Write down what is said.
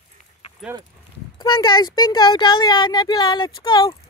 Get it. Come on, guys. Bingo, Dahlia, Nebula, let's go.